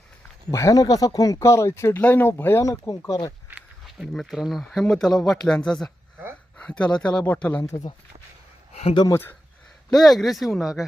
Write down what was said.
भयानक असा खुंकार आहे, चिडलाय ना, भयानक खुंकार आहे. आणि मित्रांनो, हे मग त्याला बाटल्यांचा जा, त्याला बॉटलांचा जा दमच लय ॲग्रेसिव्ह ना काय.